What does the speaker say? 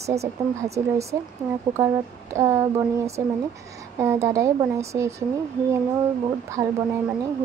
একদম ভাজি লৈছে, কুকাৰত বনি আছে মানে। দাদাই বনাইছে এইখিনি, সি এনেও বহুত ভাল বনায় মানে।